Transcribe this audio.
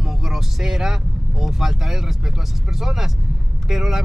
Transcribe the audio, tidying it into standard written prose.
grosera o faltar el respeto a esas personas. Pero la